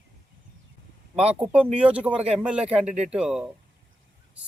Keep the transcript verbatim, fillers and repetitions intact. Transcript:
మా కుప్పం నియోజకవర్గ MLA candidate.